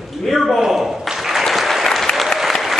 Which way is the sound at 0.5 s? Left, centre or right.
Centre.